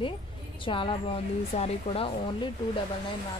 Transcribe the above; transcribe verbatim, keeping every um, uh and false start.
చాలా బాగుంది ఈ శారీ కూడా, only two double nine.